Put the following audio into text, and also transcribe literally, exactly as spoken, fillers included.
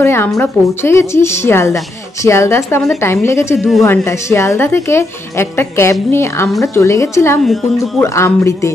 আমরা পৌঁছে গেছি শিয়ালদা। শিয়ালদা আসতে আমাদের টাইম লেগেছে দু ঘন্টা। শিয়ালদা থেকে একটা ক্যাব নিয়ে আমরা চলে গেছিলাম মুকুন্দপুর আমরিতে।